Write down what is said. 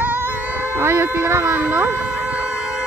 Ay, yo estoy grabando.